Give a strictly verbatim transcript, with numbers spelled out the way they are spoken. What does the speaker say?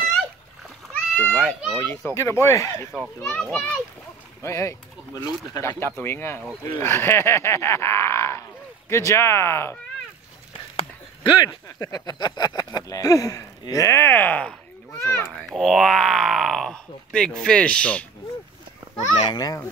จุ่มไว้โอ้ยี่สก Get it, boy. ยี่สกอยู่โอ้เฮ้ยเฮ้ย มันรุด จับจับสวิงอ่ะโอเค Good job. Good. หมดแรง Yeah. นึกว่าสวาย Wow. Big fish. หมดแรงแล้ว